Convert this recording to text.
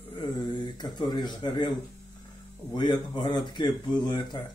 Который сгорел в военном городке, было это.